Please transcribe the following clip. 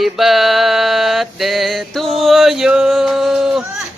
Birthday to you.